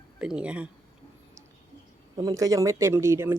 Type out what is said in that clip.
เป็นอย่างเงี้ยค่ะ แล้วมันก็ยังไม่เต็มดีเนี่ยมัน